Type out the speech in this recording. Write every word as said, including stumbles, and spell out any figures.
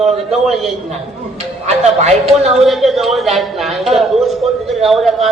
जवळ येत नाही. आता बायको नवऱ्याच्या जवळ जात नाही तर दोष कोण तिकडे नवऱ्याचा.